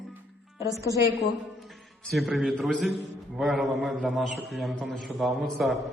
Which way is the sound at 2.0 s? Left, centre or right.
Centre.